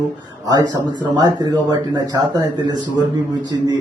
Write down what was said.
5 సంవత్సరమా తిరగబట్టి నా చేతనైతే లేదు, షుగర్ బీపీ వచ్చింది.